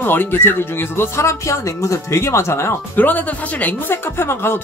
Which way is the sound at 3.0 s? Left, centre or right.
Left.